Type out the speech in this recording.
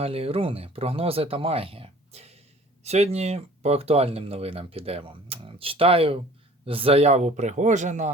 Руни, прогнози та магія. Сьогодні по актуальним новинам підемо. Читаю заяву Пригожина.